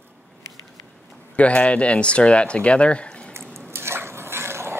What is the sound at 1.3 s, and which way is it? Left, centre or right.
Speech, left.